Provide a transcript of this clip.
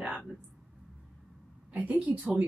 I think you told me.